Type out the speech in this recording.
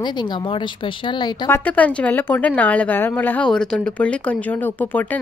இது எங்கள் அம்மாவோட ஸ்பெஷல் ஐட்டம். 10-15 வெள்ளை பூண்டு, 4 வரமிளகா, ஒரு துண்டு புளி, கொஞ்சோண்டு உப்பு போட்டு.